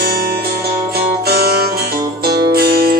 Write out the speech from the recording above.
(no speech)